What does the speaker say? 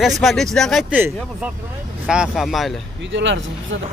Spark nechidan qaytdi? Ha, mayli. Videolar.